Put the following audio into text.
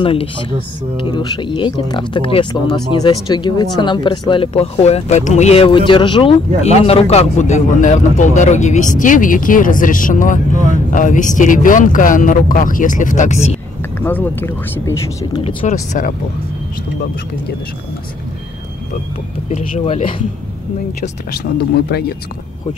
Кирюша едет, автокресло у нас не застегивается, нам прислали плохое. Поэтому я его держу и на руках буду его, наверное, полдороги вести. В UK разрешено вести ребенка на руках, если в такси. Как назло, Кирюха себе еще сегодня лицо расцарапал, чтобы бабушка с дедушкой у нас попереживали. Но ничего страшного, думаю, пройдет скоро.